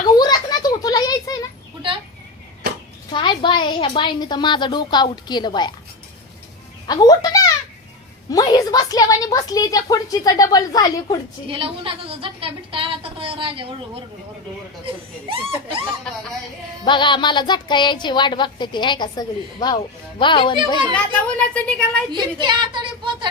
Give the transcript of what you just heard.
अगं उरक ना तू, तुला यायचंय ना? कुठं? काय बाय, ह्या बाईने तर माझं डोकं आउट केलं बाया. अगं उठ ना, म्हैस बसल्यावानी बसली त्या खुर्चीचं डबल झाली खुर्ची. ह्याला उन्हाचा झटका बिटका आला तर राजा ओरडून ओरडून. बघा, मला झटका यायची वाट बघते ते आहे का सगळी भाऊ भावन बहीण. आता उन्हाचं निघालाय. इतके आतडी पोतडी.